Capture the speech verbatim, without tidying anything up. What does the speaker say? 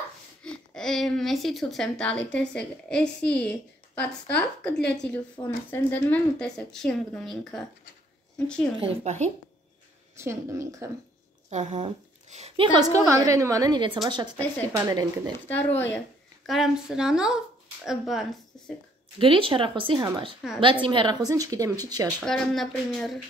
Էսի ցույց եմ տալի, տեսեք, էսի подставка для телефона, սեն դնում եմ ու տեսեք, չի ընկնում ինքը։ Չի ընկնում։ Հերև պահի։ Չի ընկնում ինքը։ Ահա։ Մի խոսքով Անդրեն ու Մանեն իրենց համար շատ հետաքրքիր բաներ են գնել։ Второе։ Կարամ սրանով բան, տեսեք։ Գրիչ հեռախոսի համար, Հա, բայց իմ հեռախոսին չգիտեմ ինչի չի աշխատում։ Կարամ, например,